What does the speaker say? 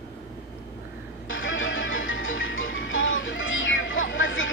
Oh dear, what was it?